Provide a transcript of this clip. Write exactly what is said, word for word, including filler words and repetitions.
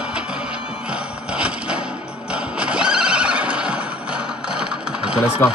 Ok, let's go.